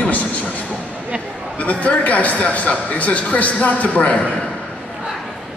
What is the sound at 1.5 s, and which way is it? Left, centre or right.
A man's voice, left.